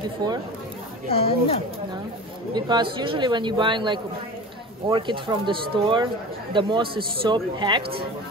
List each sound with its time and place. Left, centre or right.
1.0 s speech: centre
2.5 s speech: centre